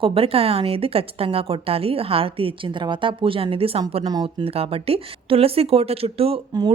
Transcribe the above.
కొబ్బరికాయ అనేది ఖచ్చితంగా కొట్టాలి. హారతి ఇచ్చిన తర్వాత పూజ అనేది సంపూర్ణం అవుతుంది కాబట్టి తులసి కోట చుట్టూ 3